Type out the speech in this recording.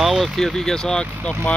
Dauert hier, wie gesagt, nochmal.